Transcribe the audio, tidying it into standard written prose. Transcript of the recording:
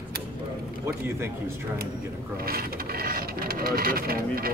What do you think he's trying to get across to you? Just when we go.